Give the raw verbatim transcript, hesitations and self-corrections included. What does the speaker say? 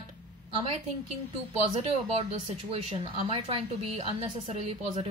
Am I thinking too positive about the situation? Am I trying to be unnecessarily positive?